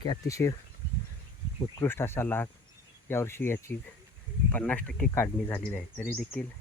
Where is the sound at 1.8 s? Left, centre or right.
Centre.